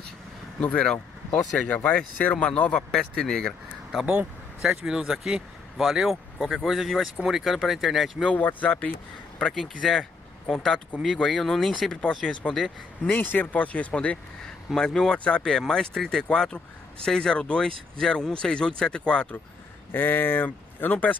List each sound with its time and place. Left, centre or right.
0.6 s speech: centre
4.0 s speech: centre
8.3 s speech: left
9.4 s speech: centre
13.1 s speech: left
19.9 s speech: left